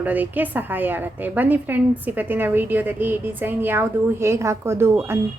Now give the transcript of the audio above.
ನೋಡೋದಕ್ಕೆ ಸಹಾಯ ಆಗುತ್ತೆ. ಬನ್ನಿ ಫ್ರೆಂಡ್ಸ್, ಇವತ್ತಿನ ವಿಡಿಯೋದಲ್ಲಿ ಡಿಸೈನ್ ಯಾವುದು, ಹೇಗೆ ಹಾಕೋದು ಅಂತ.